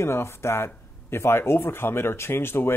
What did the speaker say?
Enough that if I overcome it or change the way